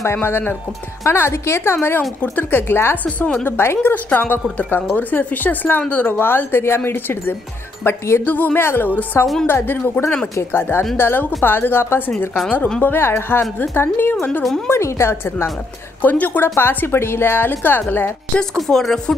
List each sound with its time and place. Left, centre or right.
0.0 s a woman's voice: left
3.9 s a woman's voice: left
14.7 s a woman's voice: left
16.0 s speech: left
16.5 s speech: left
18.3 s speech: centre